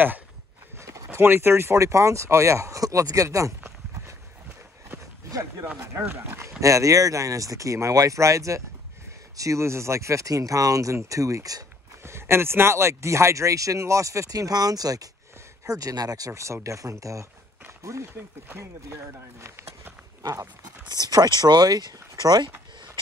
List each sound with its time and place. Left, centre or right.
0.7 s a sound: right
1.2 s speech: right
6.0 s speech: right
6.6 s speech: right
12.0 s speech: right
20.2 s speech: right